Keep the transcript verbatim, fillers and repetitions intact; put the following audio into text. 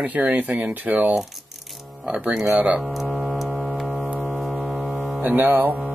Hear anything until I bring that up. And now